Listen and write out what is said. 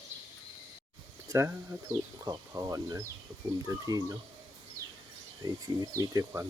สาธุขอพรนะพระภูมิเจ้าที่เนาะ ให้ชีวิตมีแต่ความ